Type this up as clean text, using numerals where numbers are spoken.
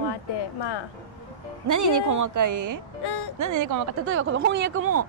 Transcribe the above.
あって、まあ。何に細かい？何に細かい？例えばこの翻訳も。